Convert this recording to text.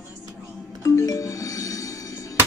(no speech)